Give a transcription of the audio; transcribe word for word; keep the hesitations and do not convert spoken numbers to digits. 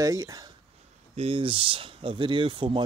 Today is a video for my